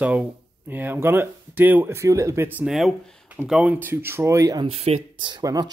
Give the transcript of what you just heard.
So yeah, I'm gonna do a few little bits now. I'm going to try and fit, well, not